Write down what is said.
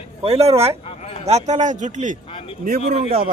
पहिला रो आहे, दाताला जुटली, निबरून गाभा.